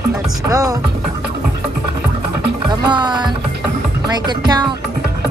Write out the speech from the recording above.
Let's go. Come on. Make it count.